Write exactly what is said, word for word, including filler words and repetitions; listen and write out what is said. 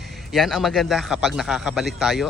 Yan ang maganda kapag nakakabalik tayo.